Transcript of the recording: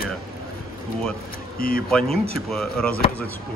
Вот. И по ним, типа, разрезать.